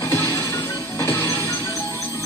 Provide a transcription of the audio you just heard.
(no speech)